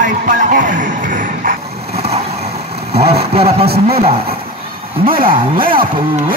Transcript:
Ay Palakol. Mosquera pass Mula. Mula, layup.